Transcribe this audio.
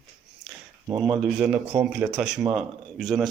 Normalde üzerine komple taşıma, üzerine.